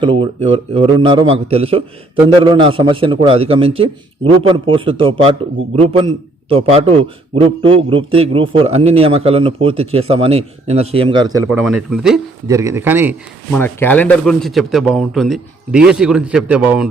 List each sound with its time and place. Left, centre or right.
0.0 s a man's voice: centre
11.4 s a man's voice: centre
13.5 s a man's voice: centre